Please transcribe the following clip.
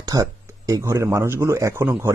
অর্থাৎ এই ঘরের মানুষগুলো এখনো ঘরে।